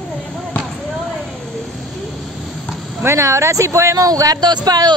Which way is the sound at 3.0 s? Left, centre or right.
Right.